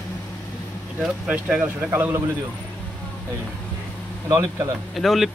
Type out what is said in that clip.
এটা প্রাইসটা 1100 টাকা। কালারগুলো বলে দিও। এই অলিভ কালার, এটা অলিভ।